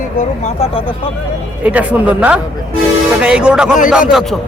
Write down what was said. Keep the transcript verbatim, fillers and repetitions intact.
গরু মাথা টাথা সব। এটা সুন্দর না কাকা? এই গরুটা কত দাম চাচ্ছ?